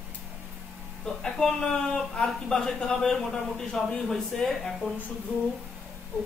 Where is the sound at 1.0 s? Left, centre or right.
Centre.